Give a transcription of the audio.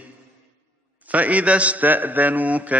فَإِذَا اسْتَأْذَنُوكَ.